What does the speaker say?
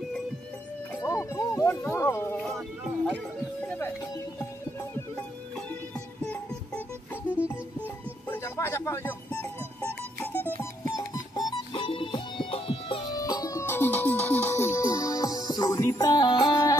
Cepat, cepat, ujung. Sunita.